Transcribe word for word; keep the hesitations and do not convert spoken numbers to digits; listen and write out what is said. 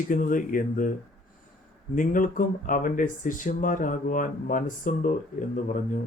എന്ത്? നിങ്ങൾക്കും അവന്റെ ശിഷ്യന്മാരാകുവാൻ മനസ്സുണ്ടോ എന്ന് പറഞ്ഞു.